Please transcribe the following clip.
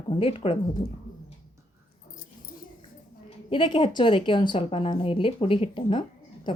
ಇಟ್ಕೊಳ್ಬಹುದು. ಇದಕ್ಕೆ ಹಚ್ಚುವುದಕ್ಕೆ ಒಂದು ಸ್ವಲ್ಪ ನಾನು ಇಲ್ಲಿ ಪುಡಿ ಹಿಟ್ಟನ್ನು.